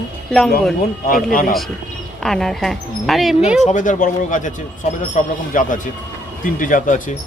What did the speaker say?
Longan, আর আনার। আনার, হ্যাঁ। আর এমনি সবেদার বড় বড় গাছ আছে, সবেদার সব রকম জাত আছে, 3টে জাত আছে।